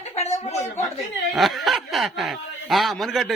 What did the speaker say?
మనుగడ్డ.